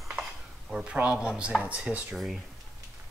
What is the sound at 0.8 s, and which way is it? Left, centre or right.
Speech, centre.